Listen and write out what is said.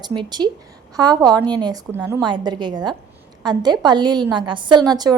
పచ్చిమిర్చి, half onion వేసుకున్నాను, మా ఇద్దరికే కదా అంతే. పల్లీలు నాకు అస్సలు నచ్చవు.